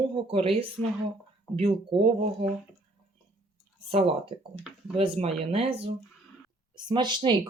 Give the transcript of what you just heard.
Корисного білкового салатику без майонезу. Смачний.